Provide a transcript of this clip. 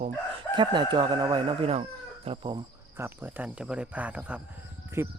ผมแคปหน้าจอกันเอาไว้เนาะพี่น้องครับผมครับเพื่อท่านจะบ่ได้พลาดนะครับ คลิป